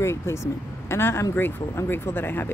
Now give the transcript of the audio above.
Great placement. And I'm grateful. I'm grateful that I have it.